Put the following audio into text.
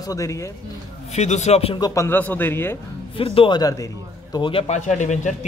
सौ दे रही है, फिर दूसरे ऑप्शन को 1500 दे रही है, फिर 2000 दे रही है। तो हो गया 5000 डिबेंचर।